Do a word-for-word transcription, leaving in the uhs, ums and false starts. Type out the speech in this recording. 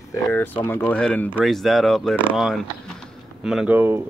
There, so I'm gonna go ahead and braze that up later on. I'm gonna go.